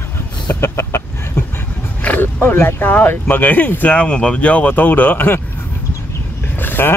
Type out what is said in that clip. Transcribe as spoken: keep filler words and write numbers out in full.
Ôi là trời. Bà nghĩ sao mà bà vô bà tu được? Hả?